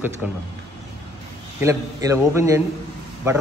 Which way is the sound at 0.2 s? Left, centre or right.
Centre.